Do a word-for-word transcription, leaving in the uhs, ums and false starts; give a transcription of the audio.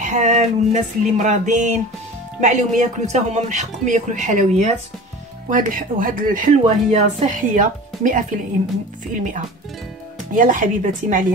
الحال، والناس اللي مرضين ما عليهم ياكلوا حتى هما من حقهم ياكلوا الحلويات. وهاد وهاد الحلوة هي صحية مئة في المئة. يلا حبيبتي ما عليا.